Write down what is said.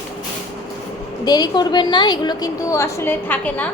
দেরি করবেন না, এগুলো কিন্তু আসলে থাকে না।